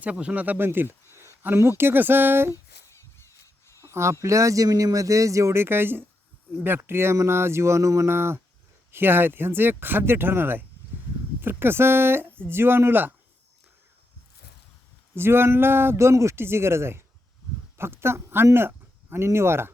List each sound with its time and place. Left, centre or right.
0.0 s speech: centre; by 2.6 s right
3.4 s a sound: left
3.9 s speech: right
15.1 s speech: right